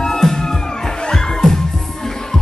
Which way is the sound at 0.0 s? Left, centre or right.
Centre.